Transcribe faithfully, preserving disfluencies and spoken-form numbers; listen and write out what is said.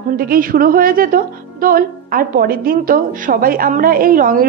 তখন থেকেই শুরু হয়ে যেত দোল। আর পরের দিন তো সবাই আমরা এই রঙের।